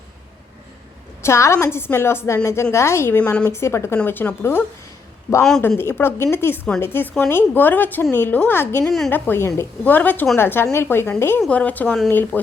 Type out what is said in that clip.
చాలా మంచి స్మెల్ వస్తుందండి నిజంగా. ఇవి మనం మిక్సీ పట్టుకుని వచ్చినప్పుడు బాగుంటుంది. ఇప్పుడు ఒక గిన్నె తీసుకోండి. తీసుకొని గోరువెచ్చని నీళ్ళు ఆ గిన్నె నిండా పోయండి. గోరువెచ్చగా ఉండాలి, చల్ల నీళ్ళు పోయకండి. గోరువెచ్చగా ఉన్న నీళ్ళు.